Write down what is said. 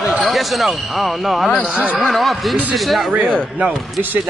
Yes or no? I don't know. I never just went off, didn't it? This shit is not real. Yeah. No, this shit.